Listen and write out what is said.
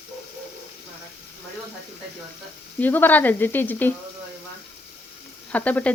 ಮಳಿ ಒಂದು ಹತ್ತಿ ಬಿಟ್ಟೈತಿ ಇವತ್ತು. ಈಗೂ ಬರತ್ತೆ ಜಿಟಿ ಜಿಟಿ. ಹೌದು ಯವ್ವ. ಹತ್ತ ಬಿಟ್ಟೈತಿ.